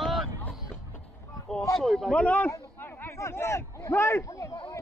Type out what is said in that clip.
Oh, sorry, Come on. Right.